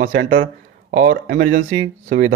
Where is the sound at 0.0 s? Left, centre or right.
Right.